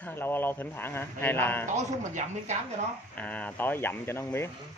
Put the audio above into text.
Lâu lâu thỉnh thoảng hả? Hay là tối xuống mình dặm miếng cám cho nó. À, tối dặm cho nó một miếng.